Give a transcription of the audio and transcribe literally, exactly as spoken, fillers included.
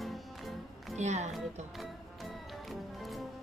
Ya, gitu.